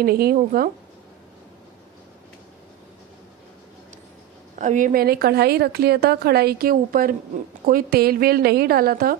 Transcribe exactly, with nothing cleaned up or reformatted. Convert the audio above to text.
नहीं होगा। अब ये मैंने कढ़ाई रख लिया था, कढ़ाई के ऊपर कोई तेल वेल नहीं डाला था।